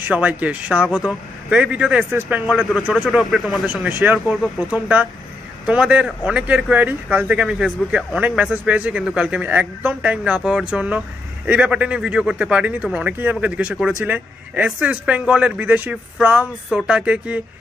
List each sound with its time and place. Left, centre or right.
0.0 s a man's voice: right
2.7 s speech: centre
4.0 s a man's voice: centre